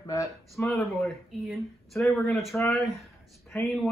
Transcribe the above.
Matt. It's my other boy, Ian. Today we're going to try Pain.